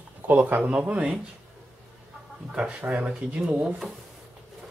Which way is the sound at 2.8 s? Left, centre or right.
Right.